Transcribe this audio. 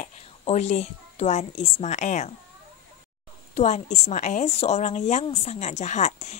Oleh Tuan Ismail. Tuan Ismail seorang yang sangat jahat.